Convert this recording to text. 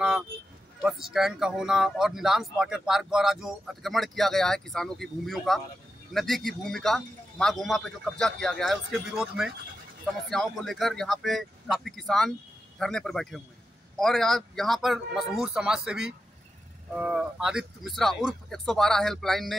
Bus stand का होना और नीलांश वाटर पार्क द्वारा जो अतिक्रमण किया गया है किसानों की भूमियों का, नदी की भूमि का, माँ गोमा पे जो कब्जा किया गया है, उसके विरोध में समस्याओं को लेकर यहाँ पे काफ़ी किसान धरने पर बैठे हुए हैं। और यहाँ पर मशहूर समाज सेवी आदित्य मिश्रा उर्फ 112 हेल्पलाइन ने।